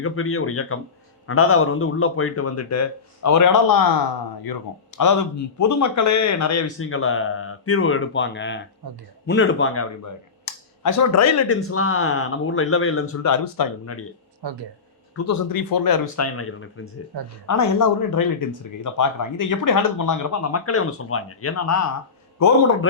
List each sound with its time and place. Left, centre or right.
0.0 s speech: left
10.4 s speech: left
14.4 s speech: right
15.1 s speech: left
16.2 s speech: left